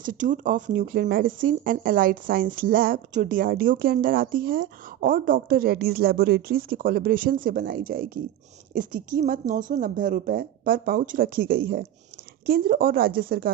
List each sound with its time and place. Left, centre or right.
0.0 s speech: right